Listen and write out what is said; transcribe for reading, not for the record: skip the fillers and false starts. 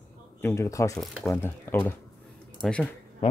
用这个踏手关它，欧的，完事儿。